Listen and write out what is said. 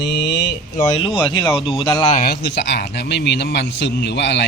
นี้รอยรั่วที่เราดูด้านล่างก็คือสะอาดนะไม่มีน้ำมันซึมหรือว่าอะไร